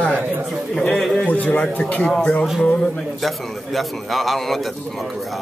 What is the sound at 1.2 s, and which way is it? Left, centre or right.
Speech, left.